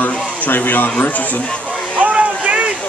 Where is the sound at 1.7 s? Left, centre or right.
Right.